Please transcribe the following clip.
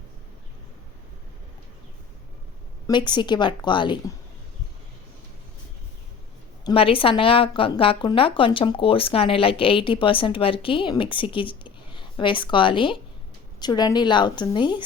మిక్సీకి పట్టుకోవాలి. మరీ సన్నగా కాకుండా కొంచెం కోర్స్గానే లైక్ 80% వరకు మిక్సీకి వేసుకోవాలి. చూడండి, ఇలా అవుతుంది.